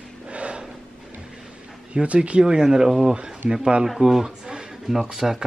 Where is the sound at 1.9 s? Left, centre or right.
Right.